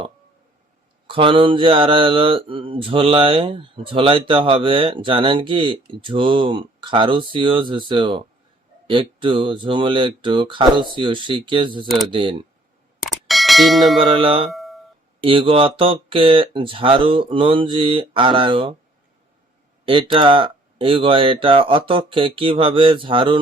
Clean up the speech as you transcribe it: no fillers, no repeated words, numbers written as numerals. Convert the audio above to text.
খনুন যে আড়াল ঝোলাইতে হবে জানেন কি? ঝুম খারুসিও ঝুসেও, একটু ঝুমলে একটু, খারুসিও শিখে ঝুসেও দিন। 3 নম্বর হলো ইগতকে ঝাড়ু নঞ্জি আড়ায়, এটা ইগ এটা অতক্ষে কিভাবে ঝাড়ু।